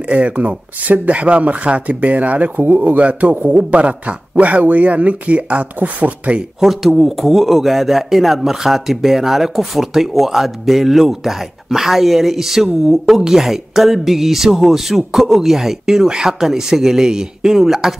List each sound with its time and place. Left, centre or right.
0.1 s speech: right
6.6 s speech: centre